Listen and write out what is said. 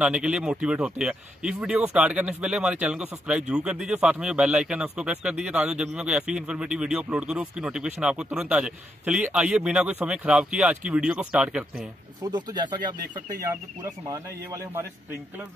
बनाने के लिए मोटिवेट होते हैं। इस वीडियो को स्टार्ट करने से पहले हमारे चैनल को सब्सक्राइब जरूर कर दीजिए, साथ में जो बेल आइकन है उसको प्रेस कर दीजिए ताकि जब भी मैं कोई ऐसी informative video upload करूँ उसकी नोटिफिकेशन आपको तुरंत आ जाए। चलिए आइए बिना कोई समय खराब किए आज की वीडियो को स्टार्ट करते हैं। तो दोस्तों जैसा कि आप देख सकते हैं यहाँ पे पूरा सामान है। ये वाले हमारे स्प्रिंकलर।